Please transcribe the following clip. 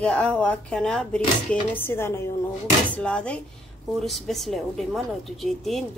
Ah waa kana bariiskeena, sidan ayuu noogu bislaaday. Huuris besle u dhiman, waad ujeediin.